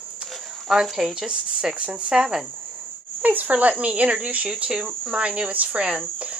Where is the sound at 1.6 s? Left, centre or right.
Right.